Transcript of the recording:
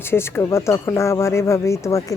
শেষ করবা তখন আবার এভাবেই তোমাকে।